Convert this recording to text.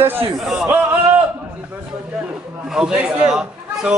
Bless you. Okay, so.